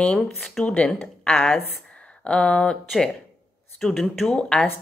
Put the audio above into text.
Named student as chair, student 2 as